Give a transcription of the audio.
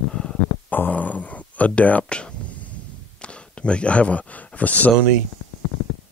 adapt to make. I have a Sony.